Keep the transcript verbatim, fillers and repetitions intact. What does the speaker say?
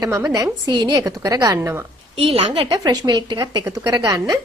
මම දැන් සීනි එකතු කරගන්නවා. ඊළඟට ෆ්‍රෙෂ් මිල්ක් ටිකත් එකතු කරගන්න.